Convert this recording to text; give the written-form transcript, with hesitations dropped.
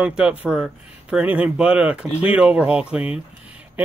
Up for anything but a complete overhaul clean.